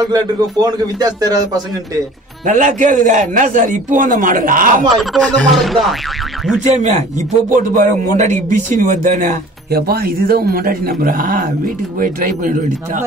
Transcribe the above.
கால்குலேட்டருக்கு போனுக்கு வித்தியாசம் தெரியாத பசங்கன்ட்டு. நல்லா கேக்குதா? என்ன சார் இப்போ வந்த மாடலா? ஆமா, இப்போ வந்த மாடல் தான். முச்சாமியா இப்போ போட்டு பாரு, மொண்டாட்டிக்கு பிஸின்னு வருதானே. எப்பா இதுதான் உன் மொண்டாட்டி நம்பரா? வீட்டுக்கு போய் ட்ரை பண்ணிட வேண்டியதுதான்.